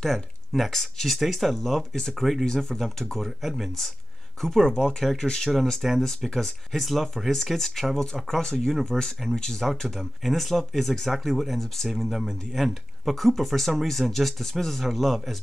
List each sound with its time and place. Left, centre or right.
0.0 s speech: centre
3.3 s speech: centre
4.4 s speech: centre
5.5 s speech: centre
8.0 s speech: centre
9.7 s speech: centre
11.9 s speech: centre